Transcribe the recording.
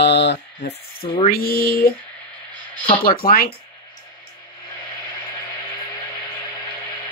I have 3 Coupler Clank.